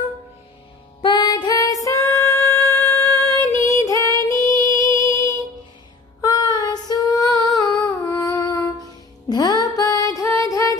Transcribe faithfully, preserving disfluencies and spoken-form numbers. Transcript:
प ध सा नि ध नि आंसुओं ध प ध ध।